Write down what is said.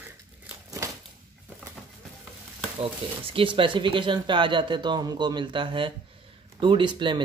Okay, इसकी specification पे आ जाते तो हमको मिलता है 2 डिस्प्ले।